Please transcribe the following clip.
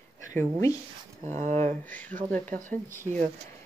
Parce que oui, je suis le genre de personne qui